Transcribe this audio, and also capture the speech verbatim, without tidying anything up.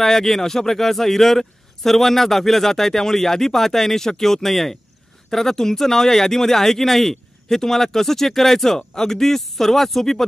Again अशा प्रकारचा error सर्वांनाच दाखविला जात आहे, त्यामुळे यादी पाहता येणे शक्य होत नाही आहे. तर आता तुमचं नाव या यादीमध्ये आहे की नाही हे तुम्हाला कसं चेक करायचं, अगदी सर्वात सोपी पद्धत.